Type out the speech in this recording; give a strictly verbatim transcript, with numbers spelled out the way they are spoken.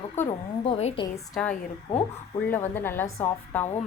ரொம்பவே டேஸ்ட்டாக இருக்கும். உள்ளே வந்து நல்லா சாஃப்டாகவும்.